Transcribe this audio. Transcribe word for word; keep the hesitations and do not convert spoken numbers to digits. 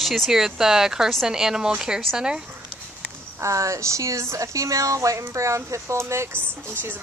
She's here at the Carson Animal Care Center. Uh, she's a female white and brown pit bull mix, and she's